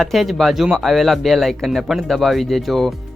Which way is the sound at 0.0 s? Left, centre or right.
Centre.